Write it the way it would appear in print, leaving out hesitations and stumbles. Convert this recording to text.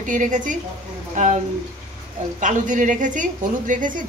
রেখেছি, কালো জিরে রেখেছি, হলুদ রেখেছি।